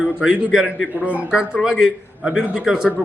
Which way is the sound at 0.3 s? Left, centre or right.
Centre.